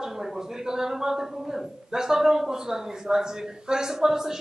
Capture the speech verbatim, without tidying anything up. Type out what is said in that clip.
Noi consider că noi avem alte probleme. De asta vreau un Consiliu de Administrație care să poată să-și